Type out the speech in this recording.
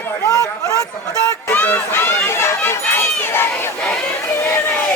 Bharat Mata.